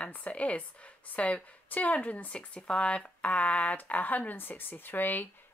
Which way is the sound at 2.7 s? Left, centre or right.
Centre.